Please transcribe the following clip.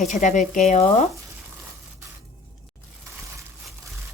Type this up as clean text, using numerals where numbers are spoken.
찾아뵐게요.